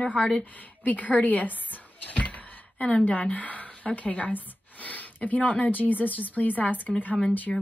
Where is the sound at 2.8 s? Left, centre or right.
Left.